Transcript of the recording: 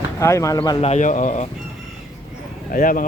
Ay, mga lumalayo, oo. Ayan, mga.